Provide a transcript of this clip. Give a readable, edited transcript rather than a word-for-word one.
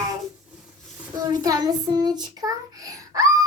Dur, bir tanesini çıkar. Aa!